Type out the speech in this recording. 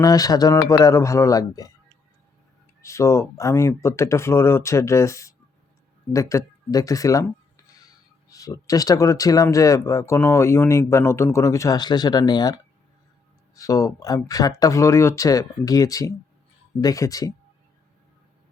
মনে হয় সাজানোর পরে আরও ভালো লাগবে। সো আমি প্রত্যেকটা ফ্লোরে হচ্ছে ড্রেস দেখতেছিলাম। সো চেষ্টা করেছিলাম যে কোনো ইউনিক বা নতুন কোনো কিছু আসলে সেটা নেয়ার। সো আমি 7টা ফ্লোরই হচ্ছে গিয়েছি, দেখেছি।